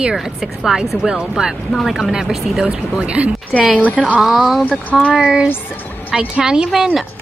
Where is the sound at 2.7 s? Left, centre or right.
Right.